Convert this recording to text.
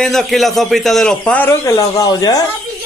Viendo aquí la sopita de los paros que la has dado ya.